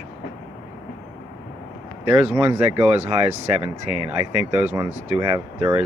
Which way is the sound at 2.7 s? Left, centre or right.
Right.